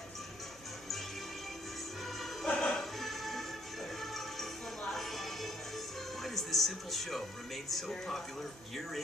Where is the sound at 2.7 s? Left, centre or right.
Centre.